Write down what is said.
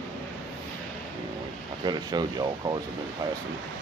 Anyway, I could have showed y'all cars have been passing.